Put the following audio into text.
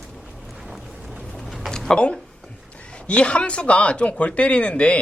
이 함수가 좀 골 때리는데.